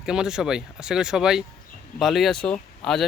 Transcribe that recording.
কেমন আছো সবাই? আশা করি সবাই ভালোই আছো। আজ।